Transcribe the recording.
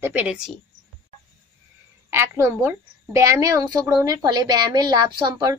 পেরেছি। 1 নম্বর, ব্যায়ামে অংশগ্রহণের ফলে ব্যায়ামের লাভ সম্পর্কে।